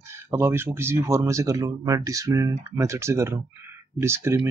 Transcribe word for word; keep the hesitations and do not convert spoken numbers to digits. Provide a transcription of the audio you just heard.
अब आप इसको किसी भी फॉर्मूले से कर लो, मैं डिस्क्रिमिनेंट मेथड से कर रहा हूँ। डिस्क्रिमिनेंट।